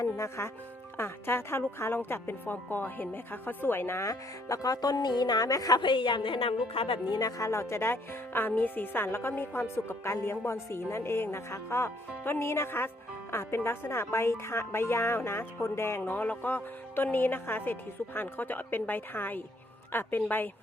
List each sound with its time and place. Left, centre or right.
0.0 s speech: left
7.1 s speech: left
16.1 s a woman's voice: left